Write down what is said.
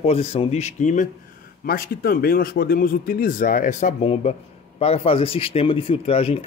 Posição de skimmer, mas que também nós podemos utilizar essa bomba para fazer sistema de filtragem.